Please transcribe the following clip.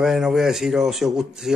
No voy a deciros si os gusta, si